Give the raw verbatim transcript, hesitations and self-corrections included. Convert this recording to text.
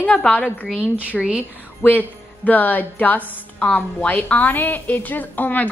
About a green tree with the dust um, white on it, it just, oh my